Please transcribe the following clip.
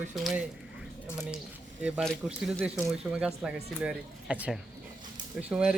ওই সময় মানে এ বাড়ি করছিল যে সময়, ওই সময় গাছ লাগাইছিল আর। আচ্ছা। ওই সময়।